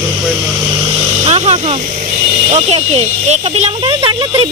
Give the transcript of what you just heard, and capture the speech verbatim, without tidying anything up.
ఆహాహా, okay okay. ఏకబిలం ఉంటుంది దాంట్లో త్రీ.